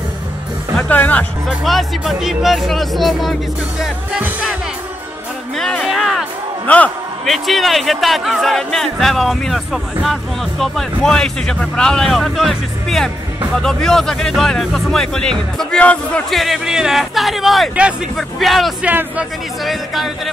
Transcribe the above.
A to je naš. Zakaj si pa ti prišel na Slow Monkeys koncert? Zaradi tebe. Zaradi mene? Ja. No, večina jih je takih zaradi mene. Zdaj bomo mi nastopali, danes bomo nastopali, moji se že pripravljajo. Zdaj tole še spijem, pa do Bioza gre dol, ne, to so moji kolegi, ne. Do Bioza smo včeraj bili, ne. Stari moj, jaz jih pripeljal sem, zato ker nisem vedel, kaj je treba.